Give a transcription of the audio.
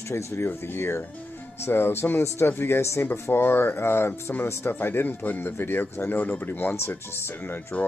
Trades video of the year. So some of the stuff you guys seen before, some of the stuff I didn't put in the video because I know nobody wants it just sitting in a drawer.